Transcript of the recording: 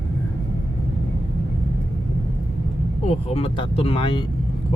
โอ้เขามาตัดต้นไม้